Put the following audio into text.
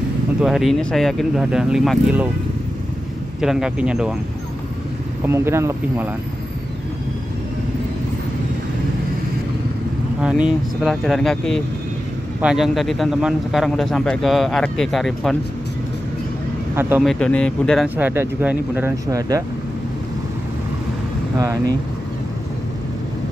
Untuk hari ini saya yakin udah ada 5 kilo jalan kakinya doang. Kemungkinan lebih malahan. Nah, ini setelah jalan kaki panjang tadi teman-teman, sekarang udah sampai ke Arke Karibon atau Medone Bundaran Syuhada juga. Ini Bundaran Syuhada. Nah, ini.